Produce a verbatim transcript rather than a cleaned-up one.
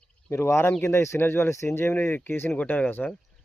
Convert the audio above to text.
మీరు వారం కింద ఈ సినర్జీ వాళ్ళ సింజేమిని కేసీని కొట్టారు కదా సార్.